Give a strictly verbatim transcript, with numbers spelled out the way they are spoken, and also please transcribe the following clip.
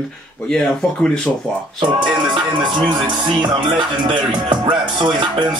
But yeah, I'm fucking with it so far. So in this in this music scene, I'm legendary. Rap's always been.